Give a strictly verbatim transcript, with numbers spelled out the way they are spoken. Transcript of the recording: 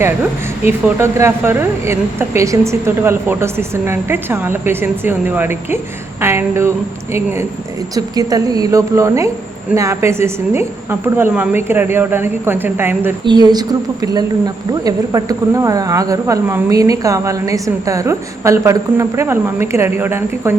ఈ ఫోటోగ్రాఫర్ ఎంత పేషెన్సీ తోటి వాళ్ళ ఫొటోస్ తీస్తుండంటే చాలా పేషెన్సీ ఉంది వాడికి. అండ్ చుప్కీ తల్లి ఈ లోపులోనే నాప్ వేసేసింది. అప్పుడు వాళ్ళ మమ్మీకి రెడీ అవ్వడానికి కొంచెం టైం దొరికి. ఈ ఏజ్ గ్రూప్ పిల్లలు ఉన్నప్పుడు ఎవరు పట్టుకున్నా వాళ్ళు ఆగరు, వాళ్ళ మమ్మీని కావాలనేసి ఉంటారు. వాళ్ళు పడుకున్నప్పుడే వాళ్ళ మమ్మీకి రెడీ అవ్వడానికి కొంచెం.